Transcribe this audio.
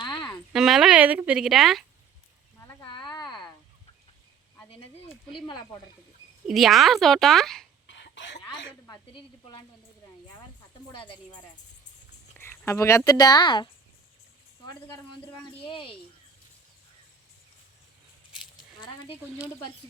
இந்த மிளகாய் எதுக்கு பிரிக்கிற? மிளகா அது என்னது, புளி மிளகா போடுறதுக்கு. இது யார் தோட்டம்? யார் தோட்டமா? திருடிட்டு போலான்ட்டு வந்திருக்கிறேன். யாரும் சத்தம் போடாத, நீ வர. அப்போ கத்துட்டா? தோட்டத்துக்காரங்க வந்துருவாங்கடியே. மரங்கட்டி கொஞ்சோண்டு பறிச்சு.